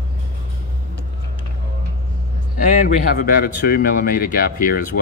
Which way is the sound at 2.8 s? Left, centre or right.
Left.